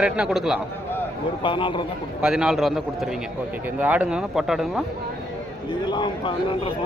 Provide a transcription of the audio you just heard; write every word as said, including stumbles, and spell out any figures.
ரேட்னா கொடுக்கலாம்? ஒரு பதினாலு ரூபா தான் கொடுப்போம். பதினாலு ரூபா தான் கொடுத்துருவீங்க. Okay okay. இந்த ஆடுங்க, பொட்டாடுங்களா? இதெல்லாம் பன்னெண்டரை.